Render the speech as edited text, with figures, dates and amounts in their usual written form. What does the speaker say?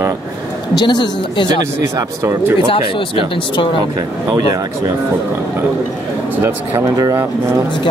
Genesis is App Store too. It's App Store, is content store. Okay. Oh yeah, actually I forgot that. So that's calendar app now.